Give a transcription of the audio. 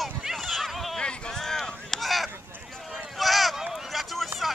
There you go, Sam. What happened? What happened? You got too excited.